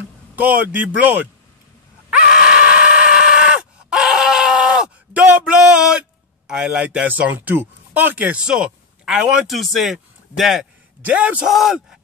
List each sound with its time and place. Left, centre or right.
0.4 s speech: right
2.0 s screaming: centre
5.4 s a sound: centre
9.5 s speech: centre
11.1 s a man's voice: centre
11.4 s speech: centre